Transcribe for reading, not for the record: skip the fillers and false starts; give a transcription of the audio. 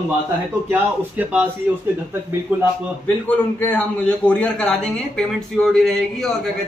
मंगवाता है तो क्या उसके पास ये उसके घर तक बिल्कुल आप? बिल्कुल, उनके हम मुझे कोरियर करा देंगे, पेमेंट COD रहेगी और क्या कहते।